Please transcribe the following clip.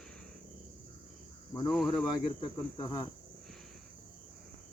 ಮನೋಹರವಾಗಿರ್ತಕ್ಕಂತಹ.